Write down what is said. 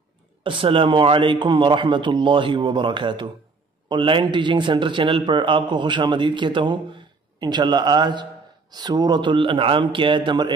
अस्सलामु अलैकुम वरहमतुल्लाहि वबरकातुहू। Online teaching centre channel पर आपको खुश आमदीद कहता हूँ। इंशाअल्लाह आज सूरतुल अनआम की आयत नंबर।